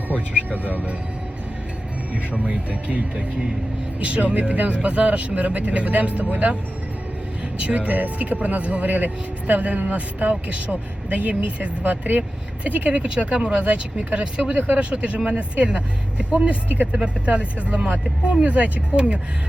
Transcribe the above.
Хочеш, казали. І що ми і такі, і такі. І що ми підемо з базару, що ми робити не будемо з тобою, да? Чуєте, скільки про нас говорили, ставили на нас ставки, що дає місяць, два, три. Це тільки виключила камеру, а зайчик мій каже: "Все буде хорошо, ти ж у мене сильна. Ти пам'ятаєш, скільки тебе питалися зламати?" Помню, зайчик, помню.